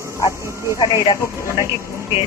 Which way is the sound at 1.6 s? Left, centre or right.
Left.